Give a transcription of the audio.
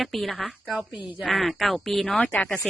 จักปีละคะ 9 ปีจ้ะ 9 ปีเนาะจากเกษ